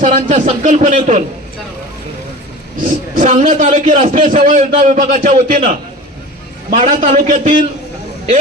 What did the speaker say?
सरांच्या संकल्पनेतून सांगण्यात आलं की राष्ट्रीय सेवा योजना विभागाच्या वतीनं माढा तालुक्यातील.